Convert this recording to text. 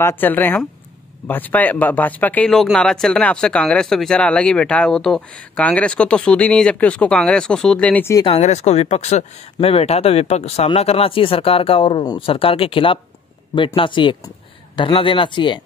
नाराज चल रहे हैं हम, भाजपा के ही लोग नाराज चल रहे हैं आपसे। कांग्रेस तो बेचारा अलग ही बैठा है, वो तो कांग्रेस को तो सूद ही नहीं है, जबकि उसको कांग्रेस को सूद लेनी चाहिए। कांग्रेस को विपक्ष में बैठा है तो विपक्ष सामना करना चाहिए सरकार का और सरकार के खिलाफ बैठना चाहिए, धरना देना चाहिए।